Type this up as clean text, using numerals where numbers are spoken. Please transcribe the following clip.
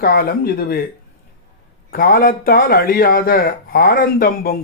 காலம் இதுவே. காலத்தால் அழியாத ஆனந்தம்.